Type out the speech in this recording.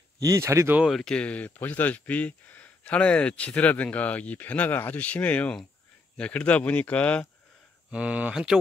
이 자리도 이렇게 보시다시피 산의 지대라든가 이 변화가 아주 심해요. 네, 그러다 보니까 한쪽.